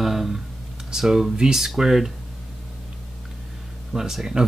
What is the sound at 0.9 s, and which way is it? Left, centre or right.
Speech, centre.